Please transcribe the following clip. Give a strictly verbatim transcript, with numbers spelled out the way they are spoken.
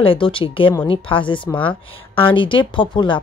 Edochie get money pass this man and e dey popular.